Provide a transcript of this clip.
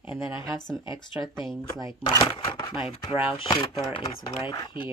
And then I have some extra things like my brow shaper is right here.